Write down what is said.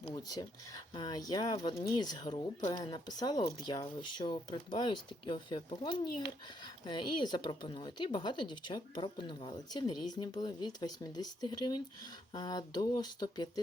Фейсбуці я в одній з груп написала об'яву, що придбаю ось такий офіопогон нігер і запропоную. І багато дівчат пропонували. Ціни різні були від 80 гривень до 150.